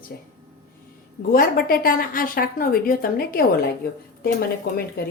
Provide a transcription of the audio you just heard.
છે. ગુવાર બટેટાના આ શાકનો વિડીયો તમને કેવો લાગ્યો તે મને કોમેન્ટ કરી.